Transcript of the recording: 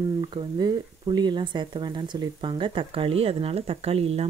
வந்து புளியெல்லாம் சேர்த்த வேண்டாம்னு சொல்லியிருப்பாங்க, தக்காளி. அதனால தக்காளி இல்லாமல்.